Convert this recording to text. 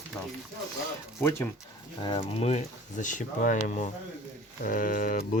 Потім ми защіпаємо.